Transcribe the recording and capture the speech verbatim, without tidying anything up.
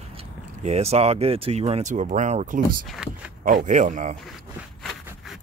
Yeah, it's all good till you run into a brown recluse. Oh, hell no.